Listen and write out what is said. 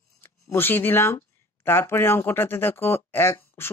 বসিয়ে দিলাম। তারপরে অঙ্কটাতে দেখো এক।